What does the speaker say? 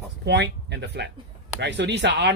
Point, and the flat. Right? So these are